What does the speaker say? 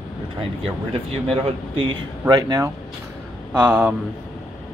They're trying to get rid of humidity right now.